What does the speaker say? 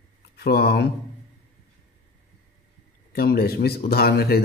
From Kamlesh, means उधार में खरीदा।